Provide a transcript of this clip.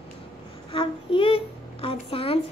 Have you a chance?